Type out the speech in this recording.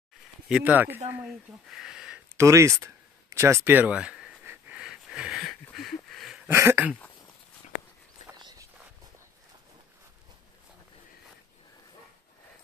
Итак, Куда мы идем? Турист, часть первая.